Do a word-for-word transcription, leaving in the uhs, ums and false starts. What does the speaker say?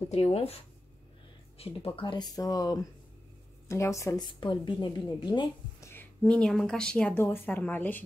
Cu triumf. Și după care să îl iau să-l spăl bine, bine, bine. Mini a mâncat și ea două sarmale și